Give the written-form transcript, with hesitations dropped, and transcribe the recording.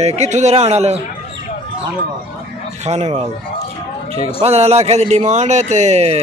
कित्थों दे रहने वाले हो? खानेवाल। ठीक है, 15 लाख की डिमांड है। ते।